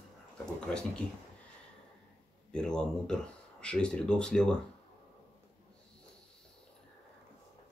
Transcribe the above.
Такой красненький перламутр. 6 рядов слева.